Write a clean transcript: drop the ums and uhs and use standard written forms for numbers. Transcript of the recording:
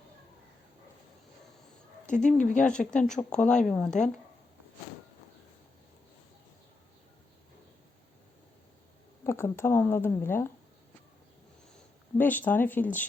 Dediğim gibi gerçekten çok kolay bir model. Bakın tamamladım bile. 5 tane fil dişi.